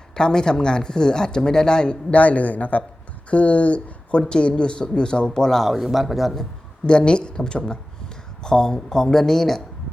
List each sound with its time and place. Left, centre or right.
0.1 s speech: centre
5.6 s speech: centre
6.8 s speech: left